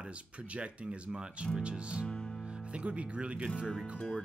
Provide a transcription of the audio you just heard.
As projecting as much, which is, I think would be really good for recording.